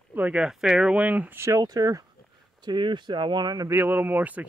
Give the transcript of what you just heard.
Like a Fairwing shelter too, so I want it to be a little more secure.